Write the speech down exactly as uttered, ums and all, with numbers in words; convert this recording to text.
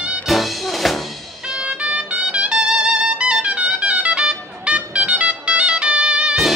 (no speech)